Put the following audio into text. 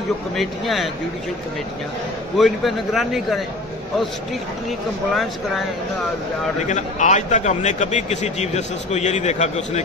जो कमेटियां हैं, जुडिशियल कमेटियां, वो इन पर निगरानी करें और स्ट्रिक्टली कंप्लायंस कराएं। लेकिन आज तक हमने कभी किसी चीफ जस्टिस को ये नहीं देखा कि उसने।